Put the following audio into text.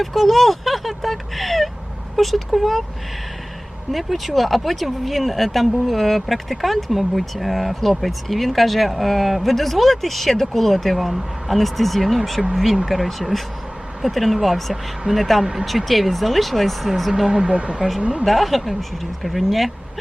Вколов, так пошуткував. Не почула. А потім він там був практикант, мабуть, хлопець, і він каже: "Ви дозволите ще доколоти вам анестезію?" Ну, щоб він, коротше, потренувався. У мене там чуттєвість залишилась з одного боку. Кажу: "Ну да". Що ж я скажу, ні.